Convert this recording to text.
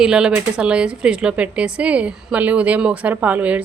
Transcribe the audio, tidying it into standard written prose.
నీళ్ళలో పెట్టి చల్ల చేసి ఫ్రిడ్జ్లో పెట్టేసి మళ్ళీ ఉదయం ఒకసారి పాలు వేడి.